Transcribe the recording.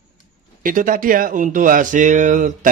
Itu tadi ya untuk hasil.